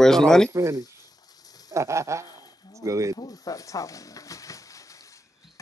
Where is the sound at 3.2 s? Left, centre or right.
Left.